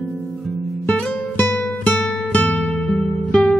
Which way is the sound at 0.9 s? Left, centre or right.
Centre.